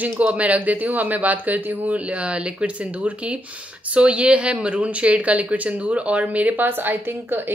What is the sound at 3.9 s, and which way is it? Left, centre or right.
A woman's voice, right.